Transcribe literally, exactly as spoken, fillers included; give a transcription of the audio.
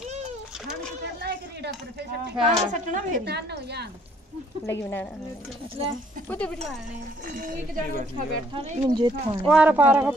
हाँ सटना फिर लगी बनाना। कुत्ते बिठाने एक जना बैठा नहीं। और पार।